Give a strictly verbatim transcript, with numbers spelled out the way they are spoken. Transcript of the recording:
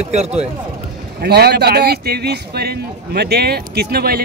करतोय. आणि दादा, बावीस तेवीस पर्यंत मध्ये किसनं बैल.